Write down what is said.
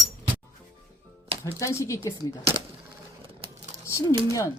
결단식이 있겠습니다. 16년.